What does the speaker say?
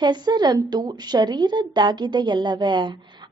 ಹೆಸರಂತೂ ಶರೀರದ್ದಾಗಿದೆಯಲ್ಲವೇ?